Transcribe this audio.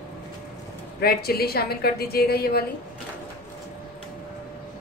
Red chilli शामिल कर दीजिएगा ये वाली।